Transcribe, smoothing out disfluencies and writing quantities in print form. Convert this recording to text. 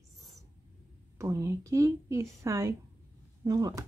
Põe aqui e sai no laço.